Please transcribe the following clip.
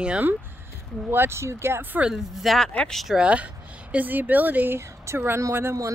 What you get for that extra is the ability to run more than one